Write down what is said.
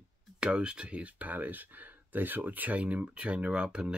goes to his palace, they sort of chain her up, and